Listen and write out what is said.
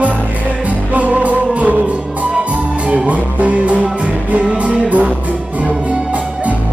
Aliento, que voy pero te llevo dentro.